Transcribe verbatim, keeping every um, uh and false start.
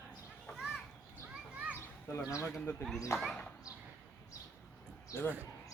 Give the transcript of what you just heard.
চলো, আমার কেন্দ্র থেকে ঘুরে যাবেন।